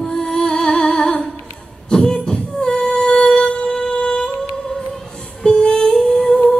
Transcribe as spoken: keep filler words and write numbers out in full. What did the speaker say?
ความ คิดถึง ปลิว